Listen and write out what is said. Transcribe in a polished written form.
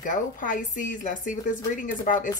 Go, Pisces. Let's see what this reading is about. It's